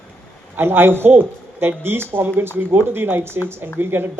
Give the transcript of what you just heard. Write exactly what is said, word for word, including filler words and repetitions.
And I hope that these pomegranates will go to the United States and will get a.